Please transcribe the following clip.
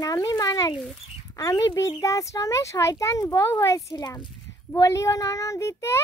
আমি মানালি। আমি বৃদ্ধাশ্রমে শয়তান বউ হয়েছিলাম। বলিও ননদিতে।